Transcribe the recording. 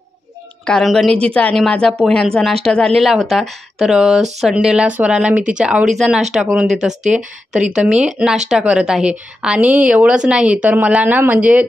कारण गणेशजीचा आणि माझा पोह्यांचा नाश्ता झालेला होता. तर संडेला स्वराला मी तिच्या आवडीचा नाश्ता करून देत असते. तर इथं मी नाश्ता करत आहे. आणि एवढंच नाही तर मला ना म्हणजे.